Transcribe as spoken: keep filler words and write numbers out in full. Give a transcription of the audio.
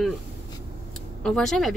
On voit jamais bien.